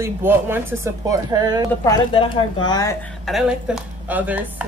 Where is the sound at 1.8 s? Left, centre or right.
Centre.